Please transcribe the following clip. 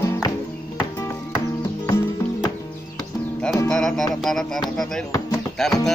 Tara, tara, tara, tara, tara, tara, tara.